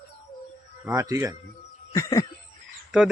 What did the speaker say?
হ্যাঁ, ঠিক আছে। তো।